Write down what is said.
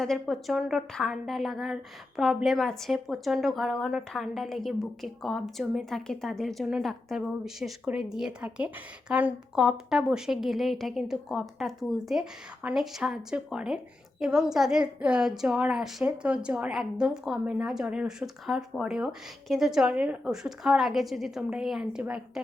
যাদের প্রচণ্ড ঠান্ডা লাগার প্রবলেম আছে, প্রচণ্ড ঘন ঘন ঠান্ডা লেগে বুকে কফ জমে থাকে, তাদের জন্য ডাক্তারবাবু বিশেষ করে দিয়ে থাকে। কারণ কফটা বসে গেলে এটা কিন্তু কফটা তুলতে অনেক সাহায্য করে। এবং যাদের জ্বর আসে, তো জ্বর একদম কমে না জ্বরের ওষুধ খাওয়ার পরেও, কিন্তু জ্বরের ওষুধ খাওয়ার আগে যদি তোমরা এই অ্যান্টিবায়োটিকটা।